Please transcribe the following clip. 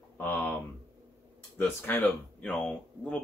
This kind of, you know, little